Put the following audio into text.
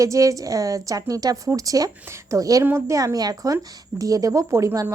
যে চাটনিটা ফুটছে, তো এর মধ্যে আমি এখন দিয়ে দেব পরিমাণ।